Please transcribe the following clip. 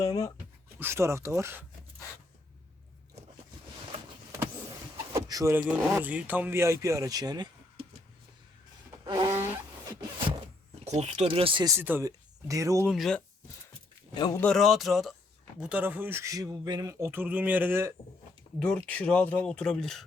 Dayama şu tarafta var. Şöyle gördüğünüz gibi tam VIP araç yani. Koltuklar biraz sesli tabi. Deri olunca ya bunda rahat rahat bu tarafa 3 kişi, bu benim oturduğum yere de 4 kişi rahat rahat oturabilir.